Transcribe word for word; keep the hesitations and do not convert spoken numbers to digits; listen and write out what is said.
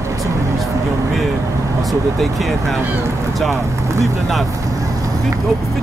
Opportunities for young men uh, so that they can have a, a job. Believe it or not, fifty, over fifty.